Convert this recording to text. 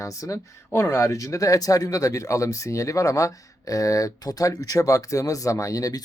Onun haricinde de Ethereum'da da bir alım sinyali var ama total 3'e baktığımız zaman yine.